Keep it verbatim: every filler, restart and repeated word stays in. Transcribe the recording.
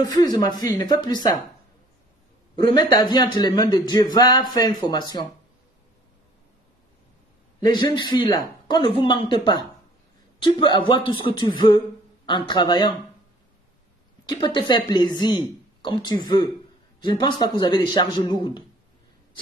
Refuse, ma fille, ne fais plus ça. Remets ta vie entre les mains de Dieu, va faire une formation. Les jeunes filles là, qu'on ne vous manque pas. Tu peux avoir tout ce que tu veux en travaillant. Tu peux te faire plaisir comme tu veux. Je ne pense pas que vous avez des charges lourdes.